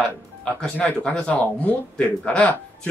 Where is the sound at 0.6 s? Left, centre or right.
Centre.